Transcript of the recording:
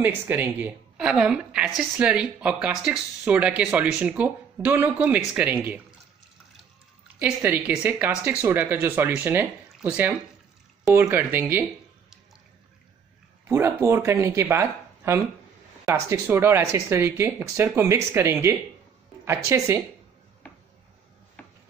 Mix करेंगे। अब हम एसिड स्लरी और कास्टिक सोडा के सॉल्यूशन को दोनों को मिक्स करेंगे। इस तरीके से कास्टिक सोडा का जो सॉल्यूशन है उसे हम पोर कर देंगे। पूरा पोर करने के बाद हम कास्टिक सोडा और एसिड स्लरी के मिक्सचर को मिक्स करेंगे अच्छे से।